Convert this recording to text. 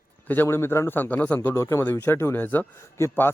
त्याच्यामुळे मित्रांनो, सांगताना सांगतो, डोक्यामध्ये विचार ठेवून यायचं की 5.